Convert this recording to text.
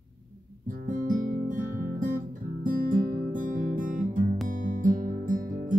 (no speech)